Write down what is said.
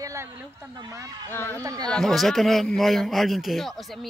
Le gustan tomar. No, o sea que no hay alguien que... No, o sea,